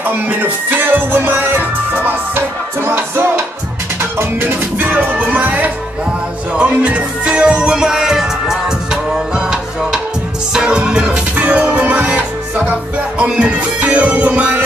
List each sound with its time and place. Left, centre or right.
0.0 s music: right
4.8 s music: right